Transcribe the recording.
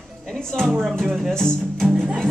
Any song where I'm doing this.